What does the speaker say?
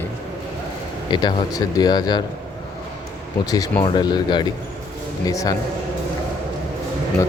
এটা হচ্ছে 2025 মডেলের গাড়ি, নিসান।